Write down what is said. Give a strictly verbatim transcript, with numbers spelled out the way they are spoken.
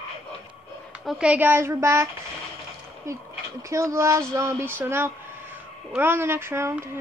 Okay, guys, we're back. We killed the last zombie, so now we're on the next round.